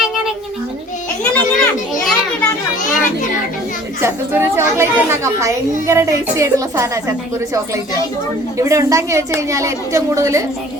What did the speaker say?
ചക്കക്കുരു ചോക്ലേറ്റ് ഉണ്ടാക്കാം. ഭയങ്കര ടേസ്റ്റി ആയിട്ടുള്ള സാധനമാണ് ചക്കക്കുരു ചോക്ലേറ്റ്. ഇവിടെ ഉണ്ടാക്കി വെച്ച് കഴിഞ്ഞാൽ ഏറ്റവും കൂടുതൽ.